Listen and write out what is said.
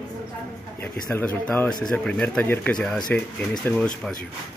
Y aquí está el resultado. Este es el primer taller que se hace en este nuevo espacio.